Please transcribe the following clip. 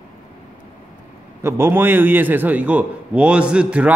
그러니까 뭐뭐에 의해서 해서 이거 was.